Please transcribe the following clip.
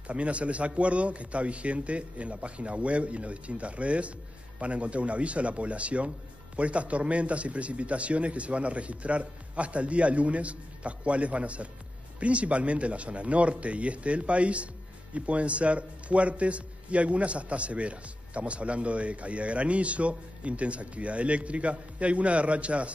También hacerles acuerdo que está vigente en la página web y en las distintas redes. Van a encontrar un aviso a la población por estas tormentas y precipitaciones que se van a registrar hasta el día lunes, las cuales van a ser principalmente en la zona norte y este del país y pueden ser fuertes y algunas hasta severas. Estamos hablando de caída de granizo, intensa actividad eléctrica y algunas de rachas.